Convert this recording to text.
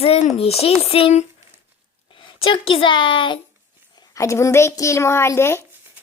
Yeşil sim. Çok güzel. Hadi bunu da ekleyelim o halde.